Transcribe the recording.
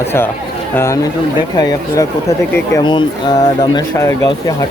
আচ্ছা, আমি একটু দেখাই আপনারা কোথা থেকে কেমন দামে গাউসিয়া হাট।